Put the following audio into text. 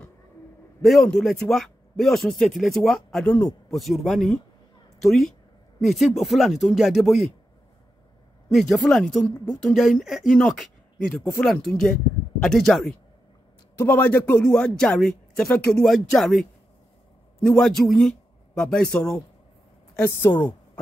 Bẹ́ẹ̀ Oǹdó lẹ ti wá, bẹ́ẹ̀ Ọ̀ṣun State lẹ ti wá, I don't know, but Yorùbá ni yín. Torí mi ì tí gbọ́ Fúlàní tó ń jẹ́ Adébóyè, mi ì jẹ́ Fúlàní tó ń jẹ́ Enoch, mi ì dẹ̀ gbọ́ Fúlàní tó ń jẹ́ Adéjàre. Tó bá wá jẹ́ pé Olúwa jàre, tẹ fẹ́ kí Olúwa jàre níwájú yín, bàbá, ẹ sọ̀rọ̀, ẹ sọ̀rọ̀.